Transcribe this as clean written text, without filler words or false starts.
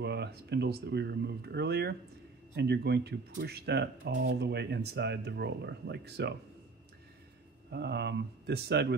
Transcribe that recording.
spindles that we removed earlier, and you're going to push that all the way inside the roller, like so. This side with